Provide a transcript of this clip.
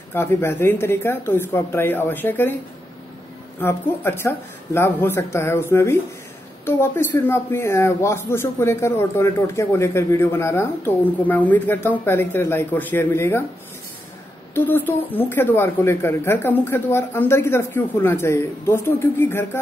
काफी बेहतरीन तरीका है, तो इसको आप ट्राई अवश्य करें, आपको अच्छा लाभ हो सकता है उसमें भी। तो वापस फिर मैं अपनी वास्तु दोषों को लेकर और टोने टोटके को लेकर वीडियो बना रहा हूं, तो उनको मैं उम्मीद करता हूं पहले की तरह लाइक और शेयर मिलेगा। तो दोस्तों, मुख्य द्वार को लेकर, घर का मुख्य द्वार अंदर की तरफ क्यों खुलना चाहिए दोस्तों? क्योंकि घर का